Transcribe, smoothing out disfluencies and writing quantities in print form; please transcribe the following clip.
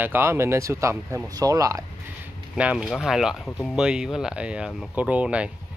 Có mình nên sưu tầm thêm một số loại. Nam mình có hai loại Hitomi với lại Koro này.